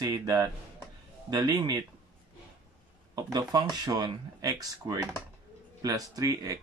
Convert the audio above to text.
Say that the limit of the function x squared plus 3x.